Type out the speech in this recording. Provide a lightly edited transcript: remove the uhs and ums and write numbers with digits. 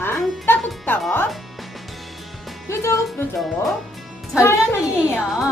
떡국떡 뾰족뾰족 절편이에요.